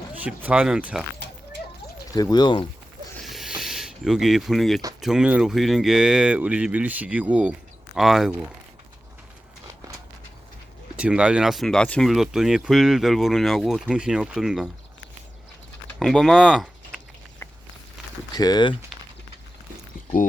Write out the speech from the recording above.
14년차 되고요. 여기 보는 게 정면으로 보이는 게 우리 집 일식이고, 아이고 지금 난리 났습니다. 아침을 뒀더니 볼일들 보느냐고 정신이 없습니다. 황범아, 이렇게 있고.